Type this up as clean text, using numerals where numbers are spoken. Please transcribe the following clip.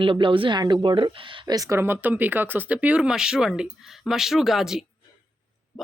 Blouse, hand border వేసుకోరు. మొత్తం peacocks వస్తే ప్యూర్ మష్రూ అండి, మష్రూ గాజీ.